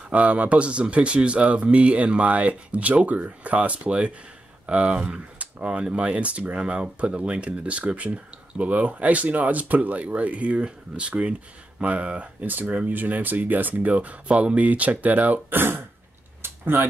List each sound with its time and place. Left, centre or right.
0.1 s speech: right
12.7 s speech: right
15.5 s speech: right
16.4 s a sound: right